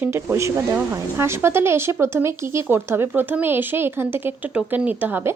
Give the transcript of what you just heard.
পরিষেবা দেওয়া হয় না। হাসপাতালে এসে প্রথমে কি কি করতে হবে? প্রথমে এসে এখান থেকে একটা টোকেন নিতে হবে।